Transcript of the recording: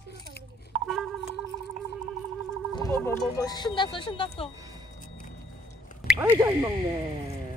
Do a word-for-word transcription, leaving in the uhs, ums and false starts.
어머머머머, 신났어, 신났어. 아유, 잘 먹네.